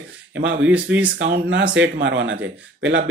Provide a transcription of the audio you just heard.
એમાં 20 20 કાઉન્ટના સેટ મારવાના છે. પહેલાં.